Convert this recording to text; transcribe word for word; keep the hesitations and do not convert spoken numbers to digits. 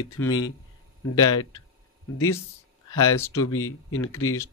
With me that this has to be increased.